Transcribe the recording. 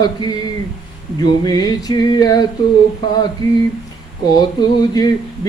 বাকি, জমেছে এত ফাঁকি, কত যে।